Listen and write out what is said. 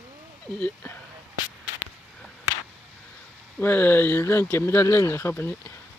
ว่าเล่นเกมไม่ได้เล่นนะครับวันนี้